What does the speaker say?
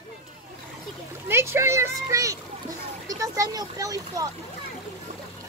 Make sure you're straight, because then you'll belly flop.